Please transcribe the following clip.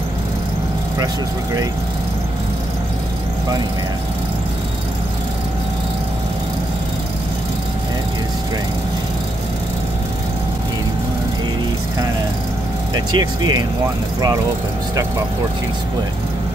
Pressures were great. Funny, man. That is strange. 81, 80s, kind of. That TXV ain't wanting the throttle open. Stuck about 14 split.